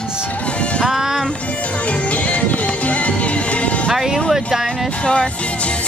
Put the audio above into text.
Are you a dinosaur?